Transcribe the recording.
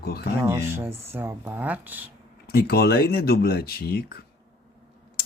Kochanie. Proszę, zobacz. I kolejny dublecik.